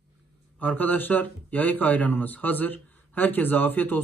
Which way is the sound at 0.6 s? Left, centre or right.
Centre.